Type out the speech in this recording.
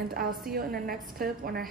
And I'll see you in the next clip when I